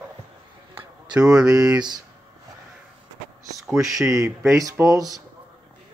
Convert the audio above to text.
Two of these squishy baseballs.